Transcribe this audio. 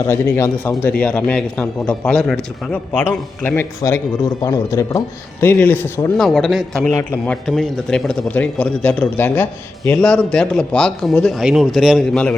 ரஜினிகாந்த், சௌந்தர்யா, ரம்யா கிருஷ்ணன் போன்ற பலர் நடிச்சிருப்பாங்க. படம் கிளைமேக்ஸ் வரைக்கும் விறுவிறுப்பான ஒரு திரைப்படம். ரீ ரிலீஸ் சொன்ன உடனே தமிழ்நாட்டில் மட்டுமே இந்த திரைப்படத்தை பொறுத்த வரைக்கும் குறைஞ்ச தேட்டர் விடுதாங்க. எல்லாரும் தேட்டரில் பார்க்கும்போது 500 திரையரங்குக்கு மேலே.